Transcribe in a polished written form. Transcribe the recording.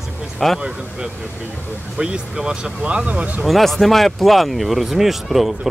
З якоюсь А? метою конкретною приїхали. Поїздка ваша планова? Що У нас немає планів, розумієш, про.